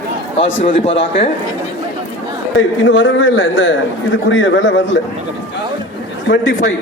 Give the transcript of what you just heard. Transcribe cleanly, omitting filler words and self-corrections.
ஆசீர்வதிப்பாராக. இன்னும் வரவே இல்லை, இந்த இதுக்குரிய விலை வரல. 25.